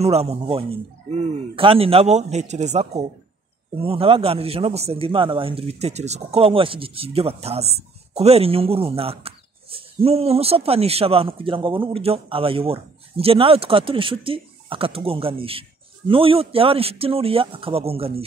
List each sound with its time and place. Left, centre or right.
0.0 s speech: right